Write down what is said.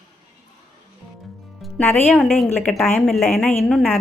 நிறைய வந்து எங்களுக்கு டைம் இல்லை, ஏன்னா இன்னும்.